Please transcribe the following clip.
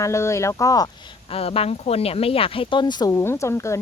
เลย แล้วก็ บางคนเนี่ยไม่อยากให้ต้นสูงจนเกิน